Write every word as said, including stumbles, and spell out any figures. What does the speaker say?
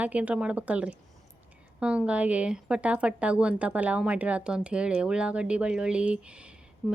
ಏನಾರ ಮಾಡ್ಬೇಕಲ್ರಿ. ಹಾಗಾಗಿ ಪಟಾಪಟ್ ಆಗುವಂಥ ಪಲಾವ್ ಮಾಡಿರಾತು ಅಂತ ಹೇಳಿ ಉಳ್ಳಾಗಡ್ಡಿ, ಬೆಳ್ಳುಳ್ಳಿ.